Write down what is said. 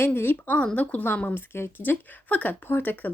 Rendeleyip anında kullanmamız gerekecek. Fakat portakalı